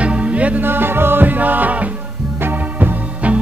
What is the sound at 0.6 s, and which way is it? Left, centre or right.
Music, right.